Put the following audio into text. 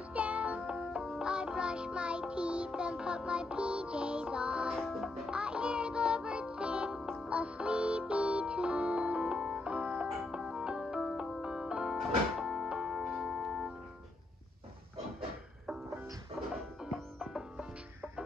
Down. I brush my teeth and put my PJs on. I hear the birds sing a sleepy tune.